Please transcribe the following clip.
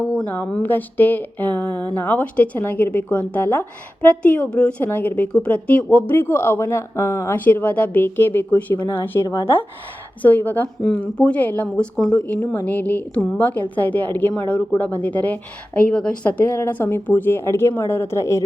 ನಮಗಷ್ಟೇ ನಾವಷ್ಟೇ ಚೆನ್ನಾಗಿರಬೇಕು ಅಂತ ಅಲ್ಲ, ಪ್ರತಿಯೊಬ್ಬರು ಚೆನ್ನಾಗಿರಬೇಕು. ಪ್ರತಿಯೊಬ್ಬರಿಗೂ ಅವನ ಆಶೀರ್ವಾದ ಬೇಕೇ ಬೇಕು, ಶಿವನ ಆಶೀರ್ವಾದ. ಸೊ ಇವಾಗ ಪೂಜೆ ಎಲ್ಲ ಮುಗಿಸ್ಕೊಂಡು ಇನ್ನು ಮನೆಯಲ್ಲಿ ತುಂಬ ಕೆಲಸ ಇದೆ. ಅಡುಗೆ ಮಾಡೋರು ಕೂಡ ಬಂದಿದ್ದಾರೆ. ಇವಾಗ ಸತ್ಯನಾರಾಯಣ ಸ್ವಾಮಿ ಪೂಜೆ, ಅಡುಗೆ ಮಾಡೋರ ಹತ್ರ.